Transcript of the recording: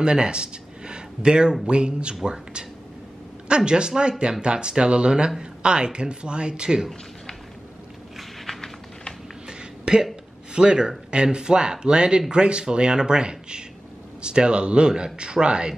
The nest. Their wings worked. I'm just like them, thought Stellaluna. I can fly too. Pip, Flitter, and Flap landed gracefully on a branch. Stellaluna tried